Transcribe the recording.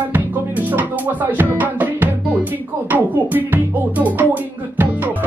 に込める衝動は最初の感じ。遠方近郊東方ピリリ応答コーリング東京。